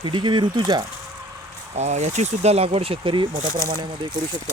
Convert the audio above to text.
PDKV Rutuja याचीसुद्धा लागवड शेतकरी मोठ्या प्रमाणामध्ये करू शकतो.